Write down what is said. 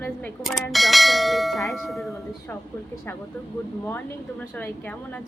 Makeover and blog চ্যানেলের চায়ের সাথে তোমাদের সকলকে স্বাগত। গুড মর্নিং, তোমরা সবাই কেমন আছো?